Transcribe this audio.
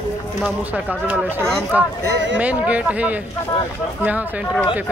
इमाम मूसा काज़िम अलैहिस्सलाम का मेन गेट है ये, यहाँ से एंटर होके।